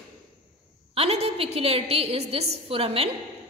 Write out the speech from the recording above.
Another peculiarity is this foramen.